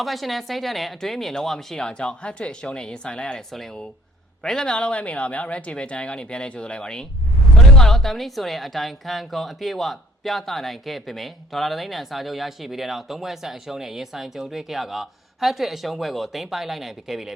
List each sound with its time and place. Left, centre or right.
0.0 s speech: centre
3.5 s a woman's voice: centre
4.4 s a woman's voice: centre